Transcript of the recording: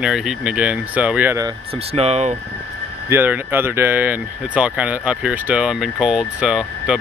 Heating again. So we had some snow the other day, and it's all kind of up here still and been cold, so they'll